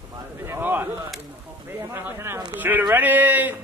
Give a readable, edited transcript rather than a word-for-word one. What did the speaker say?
All right. Shooter ready.